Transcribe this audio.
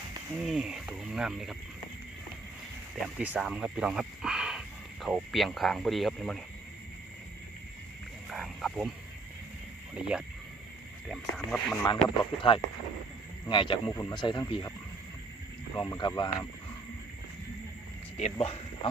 นี่ตัวงามนี่ครับ แต้มที่สามครับพี่น้องครับ เขาเปียงคางพอดีครับเห็นไหมนี่ เปียงคางครับผม ละเอียด แต้มสามครับมันๆครับรอบสุดท้าย ง่ายจากหมูผุนมาใส่ทั้งพีครับ ลองเหมือนกับว่า สิเด็ดบ่เอา